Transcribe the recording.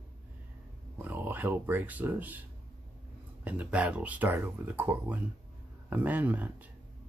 When all hell breaks loose and the battles start over the Corwin Amendment.